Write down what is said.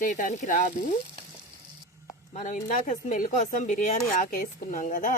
చేయటానికి రాదు. మనం ఇందాక స్మెల్ కోసం బిర్యానీ ఆకేసుకున్నాం కదా,